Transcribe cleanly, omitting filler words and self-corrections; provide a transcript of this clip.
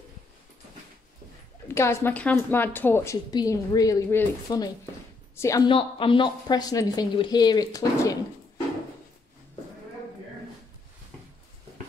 Guys, my torch is being really, really funny. See, I'm not pressing anything. You would hear it clicking.